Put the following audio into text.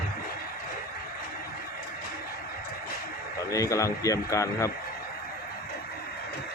ตอนนี้กำลังเตรียมการครับ